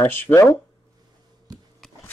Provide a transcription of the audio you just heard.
Nashville.